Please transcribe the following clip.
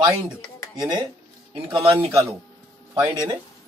Find यानी इनका मान निकालो, फाइंड यानी।